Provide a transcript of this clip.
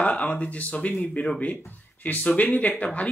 আমাদের যে সোভেনির বেরোবে, সেই সোভেনির একটা ভারী।